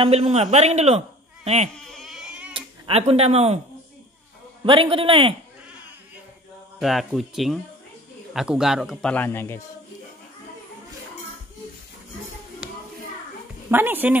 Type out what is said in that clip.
Sambil menguap. Baring dulu. Aku ndak mau. Baring ko dulu. Kucing, aku garuk kepalanya, guys. Mana sini?